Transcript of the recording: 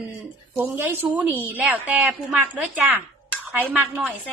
ผงยายชูนี่แล้วแต่ผู้มักเด้อจ้า ไผมักน้อยใส่